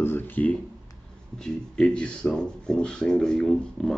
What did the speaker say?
Aqui de edição, como sendo aí uma